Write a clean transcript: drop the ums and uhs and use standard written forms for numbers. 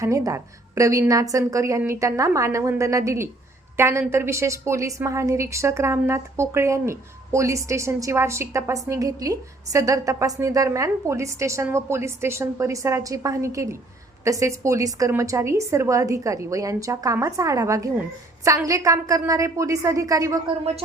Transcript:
ठाणेदार प्रवीण नाचनकर यांनी त्यांना मानवंदना दिली. त्यानंतर विशेष पोलीस महानिरीक्षक रामनाथ पोकळे यांनी पोलीस स्टेशनची वार्षिक तपासणी घेतली. सदर तपासणी दरम्यान पोलीस स्टेशन व पोलीस स्टेशन परिसराची पाहणी केली. तसेच पोलीस कर्मचारी, सर्व अधिकारी व यांच्या कामाचा आढावा घेऊन चांगले काम करणारे पोलीस अधिकारी व कर्मचारी.